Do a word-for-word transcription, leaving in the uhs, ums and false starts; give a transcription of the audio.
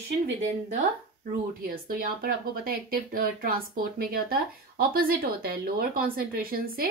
Within the root hairs. तो यहाँ पर आपको पता है एक्टिव ट्रांसपोर्ट में क्या होता है, ऑपोजिट होता है, लोअर कॉन्सेंट्रेशन से।